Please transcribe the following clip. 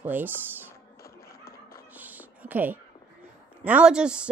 Place. Okay. Now it just.